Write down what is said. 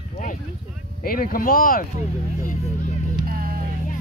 Aiden, come on!